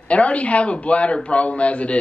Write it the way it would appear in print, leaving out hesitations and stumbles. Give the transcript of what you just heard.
And I already have a bladder problem as it